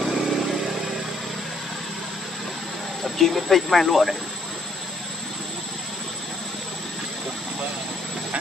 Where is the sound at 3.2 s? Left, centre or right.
Centre.